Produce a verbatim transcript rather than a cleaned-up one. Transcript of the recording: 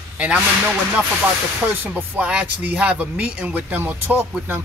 And I'ma know enough about the person before I actually have a meeting with them or talk with them.